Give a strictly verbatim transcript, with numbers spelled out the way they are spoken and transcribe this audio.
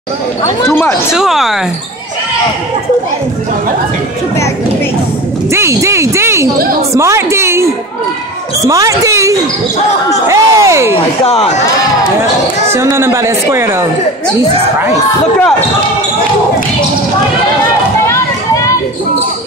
Too much. Too hard. D, D, D. Smart D. Smart D. Hey. Oh my God. Yeah. She don't know nothing about that square though. Jesus Christ. Look up.